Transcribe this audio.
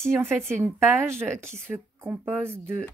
Ici, en fait, c'est une page qui se compose de